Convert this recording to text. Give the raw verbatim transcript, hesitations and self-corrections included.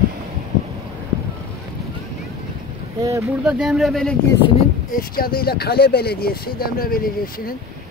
Ee, burada Demre Belediyesi'nin eski adıyla Kale Belediyesi, Demre Belediyesi'nin